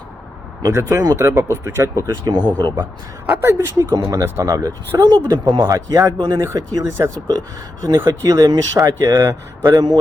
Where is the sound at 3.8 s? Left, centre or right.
Right.